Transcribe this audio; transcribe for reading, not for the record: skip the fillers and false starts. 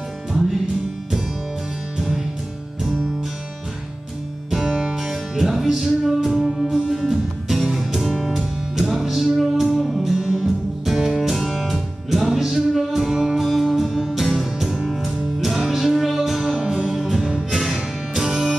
Mine, mine, mine. Love is a road. Love is a road. Love is a road. Love is a road.